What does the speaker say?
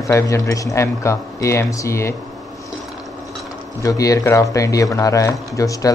5 generation M का AMCA, जो कि एयरक्राफ्ट इंडिया बना रहा है, जो।